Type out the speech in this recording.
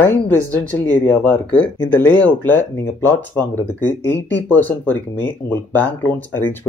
Prime residential ஏரியாவா இருக்கு. இந்த லே அவுட்ல நீங்க பிளாட்ஸ் வாங்குறதுக்கு 80% வரைக்குமே உங்களுக்கு bank loans arrange.